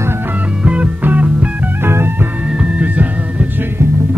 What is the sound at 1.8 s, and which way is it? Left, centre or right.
Music, right.